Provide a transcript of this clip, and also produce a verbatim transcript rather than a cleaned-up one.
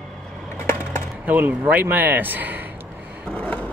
That would right my ass.